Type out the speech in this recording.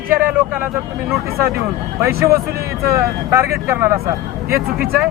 बिचाऱ्या लोकांना जर तुम्ही नोटिसा देऊन पैसे वसुलीचं टार्गेट करणार असाल, ते चुकीचं आहे.